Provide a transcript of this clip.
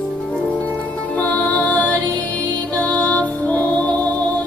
Marina.